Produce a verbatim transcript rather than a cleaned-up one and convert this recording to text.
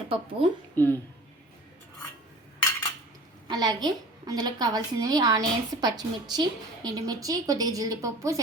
పప్పు. ఉమ్. అలాగే అందులో కావాల్సినవి ఆనియన్స్, పచ్చిమిర్చి, ఎండుమిర్చి, కొద్దిగా జీడిపప్పు.